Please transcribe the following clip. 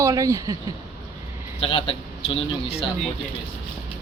Color niya. Tsaka tag chunon yung isa, 40 pesos.